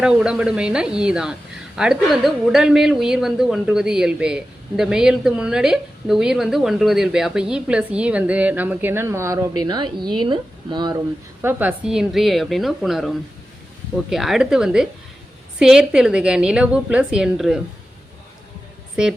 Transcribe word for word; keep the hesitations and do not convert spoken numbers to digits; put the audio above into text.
உடம்படுமைனா ஈ தான். அடுத்து வந்து உடல் மேல் உயிர் வந்து ஒன்றுவது இயல்பே. இந்த மெய்யெழுத்து முன்னாடி இந்த உயிர் வந்து ஒன்றுவது இயல்பே. அப்போ இ ப்ளஸ் இ வந்து நமக்கு என்னன்னு மாறும் அப்படின்னா ஈன்னு மாறும். இப்போ பசியின்றி அப்படின்னு புணரும். ஓகே, அடுத்து வந்து சேர்த்து எழுதுக. நிலவு ப்ளஸ் என்று சேர்த்து.